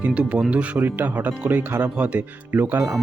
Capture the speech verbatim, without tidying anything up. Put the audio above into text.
কিন্তু বন্ধুর শরীরটা হঠাৎ করেই খারাপ হওয়াতে লোকাল।